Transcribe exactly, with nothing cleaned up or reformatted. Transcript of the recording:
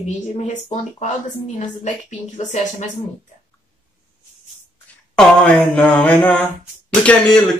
Vídeo e me responde qual das meninas do Blackpink você acha mais bonita. Oh, and on and on. Look at me, look.